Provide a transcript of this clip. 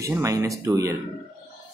Minus 2L.